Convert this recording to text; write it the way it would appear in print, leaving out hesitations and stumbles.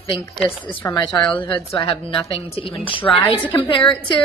Think this is from my childhood, so I have nothing to even try to compare it to.